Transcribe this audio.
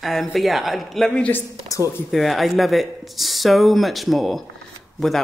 But yeah, let me just talk you through it. I love it so much more without.